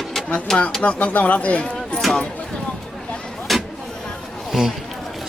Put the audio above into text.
มาต้องมารับเองอีกสอง อืม